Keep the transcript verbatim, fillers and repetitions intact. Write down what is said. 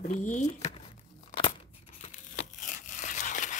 Abrir.